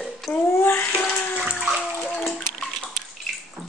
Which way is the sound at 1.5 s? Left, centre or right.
Centre.